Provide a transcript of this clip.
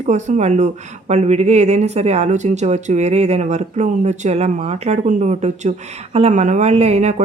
కోసం వాళ్ళు వాళ్ళు విడిగా ఏదైనా సరే ఆలోచించవచ్చు, వేరే ఏదైనా వర్క్లో ఉండొచ్చు, అలా మాట్లాడుకుంటూ ఉండొచ్చు. అలా మన వాళ్ళే అయినా కూడా.